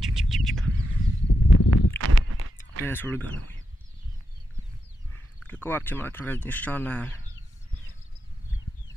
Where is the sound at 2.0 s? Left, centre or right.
Right.